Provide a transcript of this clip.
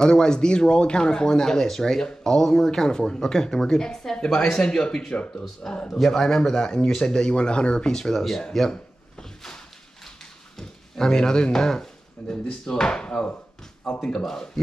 Otherwise, these were all accounted for in that list, right? Yep. All of them were accounted for. Okay, then we're good. Except Yeah, but I send you a picture of those. Yep, I remember that. And you said that you wanted 100 a piece for those. Yeah. Yep. I mean, other than that. And then this two, I'll think about it.